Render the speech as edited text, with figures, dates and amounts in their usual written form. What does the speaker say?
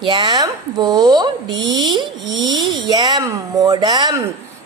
MODEM, modem.